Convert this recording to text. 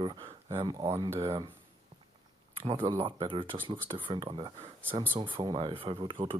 On the, not a lot better, it just looks different on the Samsung phone. If I would go to